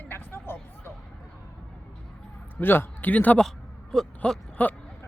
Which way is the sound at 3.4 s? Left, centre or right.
Centre.